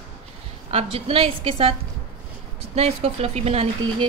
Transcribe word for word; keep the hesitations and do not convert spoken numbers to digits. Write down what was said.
आप जितना इसके साथ जितना इसको फ्लफ़ी बनाने के लिए।